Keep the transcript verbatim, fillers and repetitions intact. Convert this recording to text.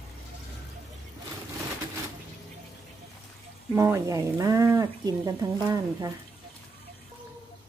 หม้อใหญ่มากกินกันทั้งบ้านค่ะ